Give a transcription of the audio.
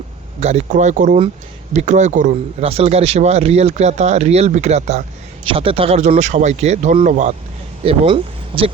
গাড়ি ক্রয় করুন, বিক্রয় করুন। রাসেল গাড়ি সেবা, রিয়েল ক্রেতা, রিয়েল বিক্রেতা। সাথে থাকার জন্য সবাইকে ধন্যবাদ এবং যে।